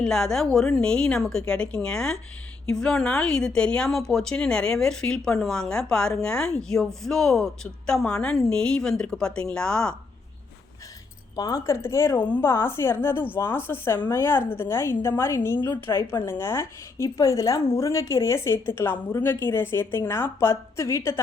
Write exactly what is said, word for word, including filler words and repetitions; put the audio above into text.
இல்லாத ஒரு நெய் நமக்கு கிடைக்குங்க. இவ்வளோ நாள் இது தெரியாமல் போச்சுன்னு நிறைய பேர் ஃபீல் பண்ணுவாங்க. பாருங்கள், எவ்வளோ சுத்தமான நெய் வந்திருக்கு பார்த்தீங்களா? பார்க்குறதுக்கே ரொம்ப ஆசையாக இருந்தது. அது வாசம் செம்மையாக இருந்ததுங்க. இந்த மாதிரி நீங்களும் ட்ரை பண்ணுங்கள். இப்போ இதில் முருங்கைக்கீரையை சேர்த்துக்கலாம். முருங்கைக்கீரையை சேர்த்திங்கன்னா பத்து வீட்டை.